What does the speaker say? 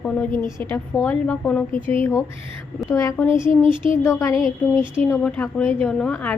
কোনো জিনিস, সেটা ফল বা কোনো কিছুই হোক। তো এখন এসে মিষ্টির দোকানে একটু মিষ্টি নেবো ঠাকুরের জন্য। আর